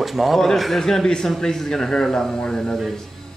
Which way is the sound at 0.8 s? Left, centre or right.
Centre.